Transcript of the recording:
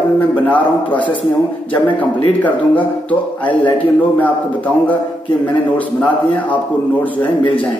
मैं बना रहा हूँ, प्रोसेस में हूँ। जब मैं कंप्लीट कर दूंगा तो I let you know, मैं आपको बताऊंगा कि मैंने नोट्स बना दिए हैं, आपको नोट्स जो है मिल जाएंगे।